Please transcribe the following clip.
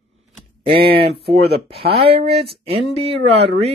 And for the Pirates, Endy Rodriguez.